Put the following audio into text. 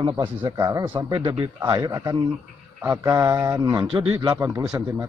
Renovasi sekarang sampai debit air akan muncul di 80 cm.